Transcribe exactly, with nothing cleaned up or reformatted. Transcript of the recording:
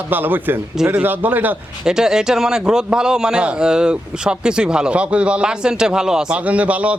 ভালো, বুঝছেন? এটা জাত ভালো, এটা এটা এটার মানে গ্রোথ ভালো, মানে হ্যাঁ। সবকিছুই ভালো, সবকিছু ভালো, পার্সেন্টে ভালো আছে, পার্সেন্টে ভালো।